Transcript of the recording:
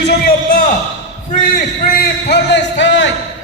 규정이 없다. Free, free Palestine.